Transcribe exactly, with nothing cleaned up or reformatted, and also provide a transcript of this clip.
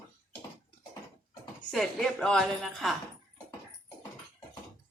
เสร็จเรียบร้อยเลยนะคะ